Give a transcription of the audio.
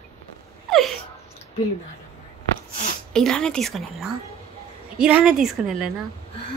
పిలు నానమ్మ. ఇలానే తీసుకుని వెళ్ళా, ఇలానే తీసుకుని వెళ్ళానా?